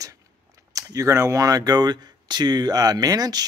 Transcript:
You're going to want to go to Manage.